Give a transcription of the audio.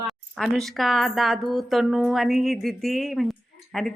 अनुष्का, दादू, तनू आणि ही दीदी आणि.